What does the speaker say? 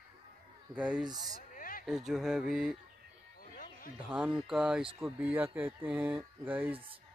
Guys ये जो है अभी धान का इसको बिया कहते हैं गाइस।